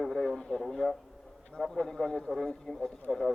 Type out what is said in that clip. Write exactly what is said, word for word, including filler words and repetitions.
W rejon Torunia. Na poligonie toruńskim odtwarzały.